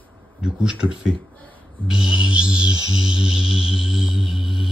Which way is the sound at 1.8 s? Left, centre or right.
Centre.